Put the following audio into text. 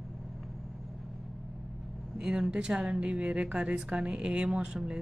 ఇది ఉంటే చాలండి, వేరే కర్రీస్ కానీ ఏం అవసరం లేదు.